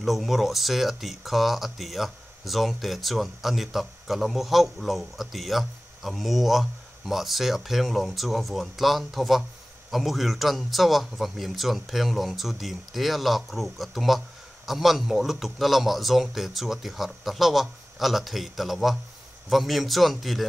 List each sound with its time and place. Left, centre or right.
0.0 s speech: centre